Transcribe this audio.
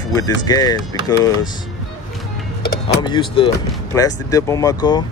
With this gas because I'm used to Plasti Dip on my car.